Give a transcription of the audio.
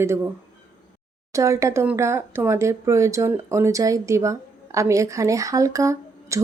দেব। জলটা তোমরা তোমাদের প্রয়োজন অনুযায়ী দিবা। আমি এখানে হালকা।